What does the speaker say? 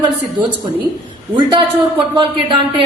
కలిసి దోచుకొని ఉల్టా చోర్ కొట్వాల్కే డాంటే.